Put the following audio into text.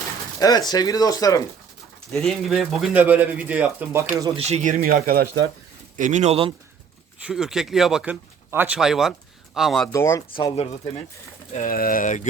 Evet sevgili dostlarım. Dediğim gibi bugün de böyle bir video yaptım. Bakınız o dişi girmiyor arkadaşlar. Emin olun şu ürkekliğe bakın. Aç hayvan. Ama Doğan saldırdı temin.